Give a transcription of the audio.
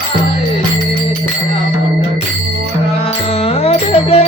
भेटे.